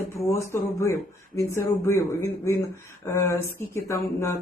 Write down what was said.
Просто робив. Він це робив. Він скільки там на